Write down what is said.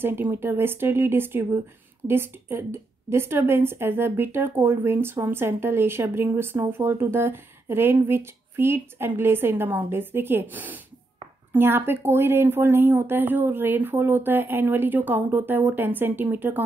Centimeter westerly disturbance as a bitter cold winds from Central Asia bring snowfall to the rain which feeds and glacier in the mountains. देखिए यहाँ पे कोई rainfall नहीं होता है, जो रेनफॉल होता है एनुअली जो काउंट होता है वो 10 सेंटीमीटर।